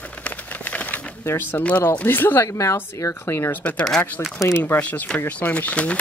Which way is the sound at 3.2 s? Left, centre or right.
Left.